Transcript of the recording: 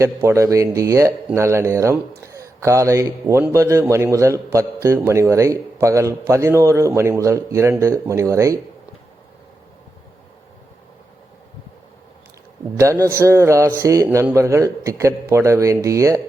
Ticket போட வேண்டிய நல்ல நேரம் காலை 9 மணி முதல் 10 மணி வரை, பகல் 11 மணி முதல் 2 மணி வரை. தனுசு ராசி நண்பர்கள் டிக்கெட் போட வேண்டிய